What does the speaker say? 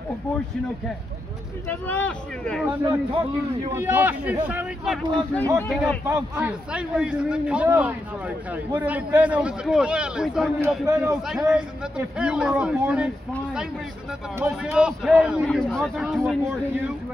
Abortion okay? He never asked you that. I'm not talking to you. I'm talking to him. I'm talking about you. The same reason that condoms are okay. Would it have been okay? Would it have been okay if you were aborted? The same reason that the Was it okay for your mother to abort you?